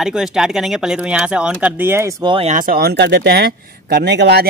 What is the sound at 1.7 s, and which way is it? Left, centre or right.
Speech, right.